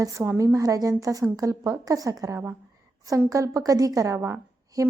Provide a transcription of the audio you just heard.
स्वामी महाराजांचा संकल्प कसा करावा, संकल्प कधी करावा हे.